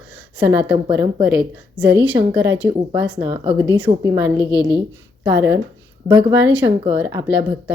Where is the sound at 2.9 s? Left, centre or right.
Centre.